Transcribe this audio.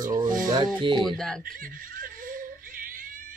Urokodaki. Urokodaki.